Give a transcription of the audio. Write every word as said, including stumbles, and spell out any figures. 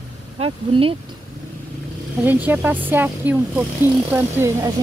Olha que bonito. A gente ia passear aqui um pouquinho enquanto a gente